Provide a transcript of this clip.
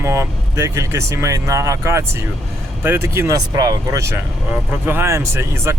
Декілька сімей на акацію. Та й такі в нас справи. Коротше, продвигаємося і за.